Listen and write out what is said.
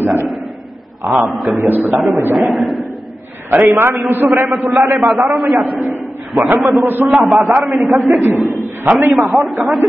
आप कभी अस्पतालों में जाया करें। अरे इमाम यूसुफ रहमतुल्लाह अलैह बाजारों में जाते थे, मोहम्मद रसूलुल्लाह बाजार में निकलते थे। हमने ये माहौल कहाँ से